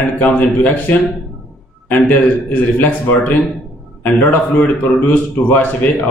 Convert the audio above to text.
Comes into action and there is reflex watering and lot of fluid produced to wash away.